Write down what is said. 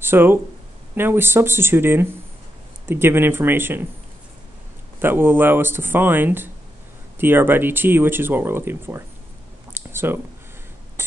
So now we substitute in the given information that will allow us to find dr by dt, which is what we're looking for. So